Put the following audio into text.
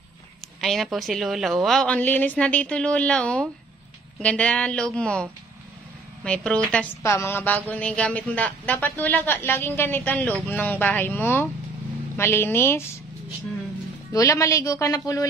Ayun na po si Lola. Oh, wow, ang linis na dito, Lola, oh. Ganda na ang loob mo. May prutas pa, mga bago na yung gamit mo. Dapat, Lola, laging ganito ang loob ng bahay mo. Malinis. Lola, maligo ka na po, Lola.